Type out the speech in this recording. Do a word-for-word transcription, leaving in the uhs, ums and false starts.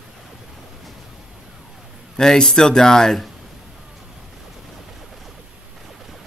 Hey, he still died.